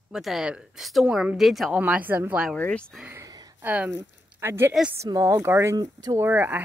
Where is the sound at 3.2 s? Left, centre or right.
Right.